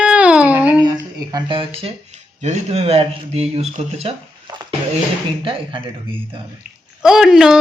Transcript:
এখানটা নিয়ে আসে, এখানটা হচ্ছে যদি তুমি ব্যাট দিয়ে ইউজ করতে চাও, তো এই যে পিনটা এখানটা ঢুকিয়ে দিতে হবে। ও নো।